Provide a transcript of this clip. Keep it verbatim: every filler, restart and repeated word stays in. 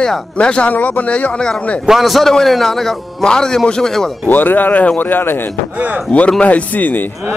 Meesha hana loo banneeyo, annagaa rabnee, waana soo dhawaynaynaa annaga mucaarad iyo mooshin wixii wada. Waryaadhaheen, waryaadhaheen, war ma haysiine.